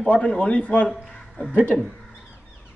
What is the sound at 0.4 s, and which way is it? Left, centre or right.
Speech, left.